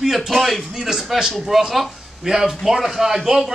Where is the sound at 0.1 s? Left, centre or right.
Centre.